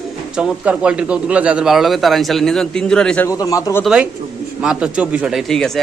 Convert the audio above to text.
চমৎকার কোয়ালিটির কবুতরগুলো যাদের ভালো লাগে তারা ইনশাল্লাহ নিয়ে যাবেন। 3 জোড়া রেসার কবুতর মাত্র কত ভাই? মাত্র 2400 টাকা, ঠিক আছে।